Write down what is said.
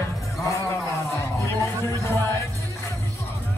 No, no, no, no. He wants to try.